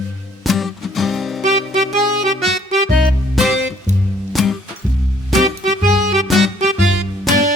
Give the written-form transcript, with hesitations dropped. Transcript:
(no speech)